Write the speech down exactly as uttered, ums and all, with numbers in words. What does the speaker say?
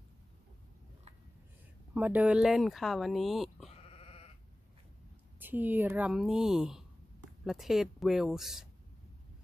มาเดินเล่นค่ะวันนี้ ที่รัมนี่ ประเทศเวลส์